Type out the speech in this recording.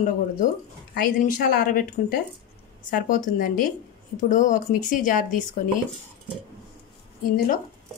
ఉండకూడదు. 5 నిమిషాలు ఆరబెట్టుకుంటే సరిపోతుందండి. ఇప్పుడు ఒక మిక్సీ జార్ తీసుకొని ఇందులో